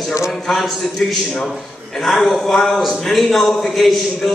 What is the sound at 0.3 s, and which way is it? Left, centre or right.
A man's voice, centre.